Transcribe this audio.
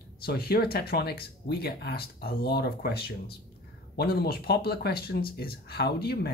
So here at Tetronics, we get asked a lot of questions. One of the most popular questions is, how do you